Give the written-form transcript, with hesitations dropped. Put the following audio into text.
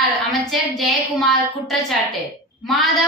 அமைச்சர் ஜெயக்குமார் குற்றச்சாட்டு. மாதம்.